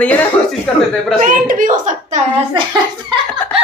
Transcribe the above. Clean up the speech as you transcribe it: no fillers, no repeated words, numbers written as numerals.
नहीं है ना, कोशिश कर सकते हैं ब्रश। पेंट भी हो सकता है ऐसे।